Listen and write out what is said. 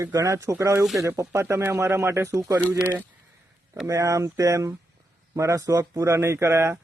ઘણા છોકરાઓ એવું કહે છે, પપ્પા તમે અમારા માટે શું કર્યું છે, તમે આમ તેમ, મારા શોખ પૂરા નહીં કર્યા.